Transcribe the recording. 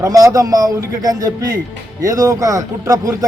ప్రమాదం మా ఉనికికని చెప్పి ఏదో ఒక కుట్రపూరిత.